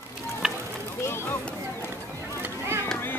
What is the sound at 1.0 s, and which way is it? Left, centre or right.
Speech, left.